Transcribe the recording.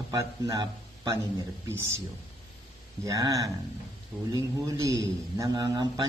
Sapat na paninerbisyo. Yan. Huling-huli, nangangampanya.